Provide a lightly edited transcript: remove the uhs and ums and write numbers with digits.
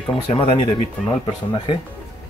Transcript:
¿Cómo se llama? Danny DeVito, ¿no? El personaje.